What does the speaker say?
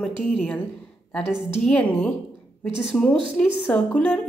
Material, that is DNA, which is mostly circular.